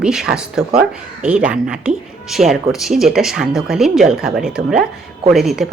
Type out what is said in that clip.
স্বাস্থ্যকর এই রান্নাটি শেয়ার করছি, যেটা সান্ধ্যকালীন জলখাবারে তোমরা করে দিতে।